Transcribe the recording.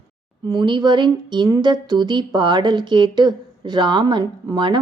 முனிவரின் இந்த துதி பாடல் கேட்டு ராமன் மனம்.